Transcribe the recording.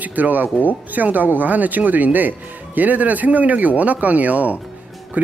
들어가고 수영도 하고 하는 친구들인데, 얘네들은 생명력이 워낙 강해요.